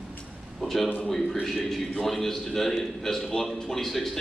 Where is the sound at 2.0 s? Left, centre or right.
Centre.